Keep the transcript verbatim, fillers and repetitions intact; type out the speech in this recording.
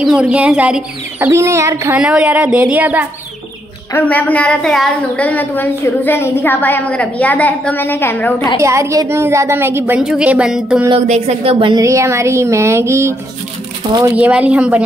मुर्गियाँ हैं सारी। अभी ना यार खाना वगैरह दे दिया था और मैं बना रहा था यार नूडल, मैं तुम्हें शुरू से नहीं दिखा पाया मगर अभी याद आया तो मैंने कैमरा उठाया। यार ये इतनी ज़्यादा मैगी बन चुकी है, बन तुम लोग देख सकते हो बन रही है हमारी मैगी। और ये वाली हम बना।